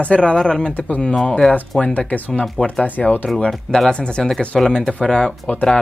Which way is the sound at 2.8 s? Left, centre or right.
Left.